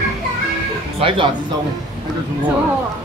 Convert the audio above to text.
甩爪之中，它就出货了。